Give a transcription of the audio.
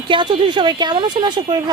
কেয়া চৌধুরী। সবাই কেমন আছেন? আশা করি।